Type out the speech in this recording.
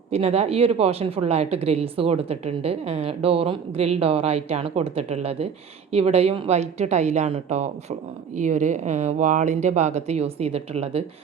പിന്നെ അതാ ഈ ഒരു പോർഷൻ ഫുള്ളായിട്ട് ഗ്രിൽസ് കൊടുത്തിട്ടുണ്ട്. ഡോറും ഗ്രിൽ ഡോറായിട്ടാണ് കൊടുത്തിട്ടുള്ളത്. ഇവിടെയും വൈറ്റ് ടൈലാണ് കേട്ടോ ഈ ഒരു വാളിന്റെ ഭാഗത്ത് യൂസ് ചെയ്തിട്ടുള്ളത്.